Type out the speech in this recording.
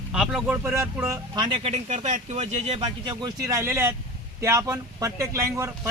आपला गोड परिवार पुढं फांद्या कटिंग करतायत किंवा जे जे बाकीच्या गोष्टी राहिलेल्या आहेत त्या आपण प्रत्येक लाईनवर.